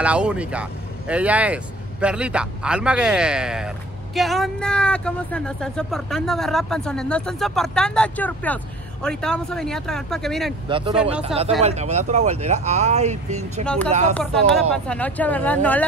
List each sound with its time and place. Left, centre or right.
0.0 s speech: centre
10.7 s speech: centre
11.0 s speech: centre
11.2 s speech: centre
14.1 s speech: centre